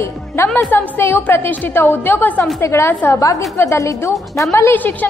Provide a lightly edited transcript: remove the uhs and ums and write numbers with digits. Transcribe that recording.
ನಮ್ಮ ಸಂಸ್ಥೆಯು ಪ್ರತಿಷ್ಠಿತ ಉದ್ಯೋಗ ಸಂಸ್ಥೆಗಳ ಸಹಭಾಗಿತ್ವದಲ್ಲಿದ್ದು, ನಮ್ಮಲ್ಲಿ ಶಿಕ್ಷಣ.